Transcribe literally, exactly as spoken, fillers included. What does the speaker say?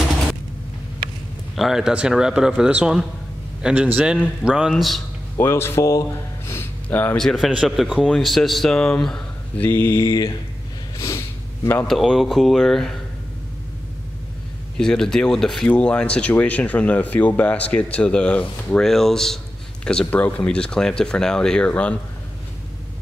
All right, that's gonna wrap it up for this one. Engine's in, runs, oil's full. Um, he's gonna finish up the cooling system, the mount the oil cooler. He's gotta deal with the fuel line situation from the fuel basket to the rails because it broke and we just clamped it for now to hear it run.